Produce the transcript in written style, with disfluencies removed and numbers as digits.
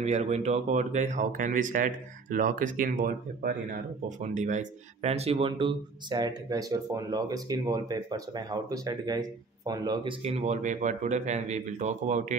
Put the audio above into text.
We are going to talk about guys how can we set lock screen wallpaper in our Oppo phone device. Friends, you want to set guys your phone lock screen wallpaper. So how to set guys phone lock screen wallpaper today friends we will talk about it.